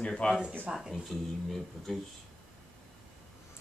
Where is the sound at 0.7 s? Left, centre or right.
Centre.